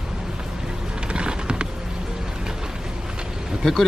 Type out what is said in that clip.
댓글이.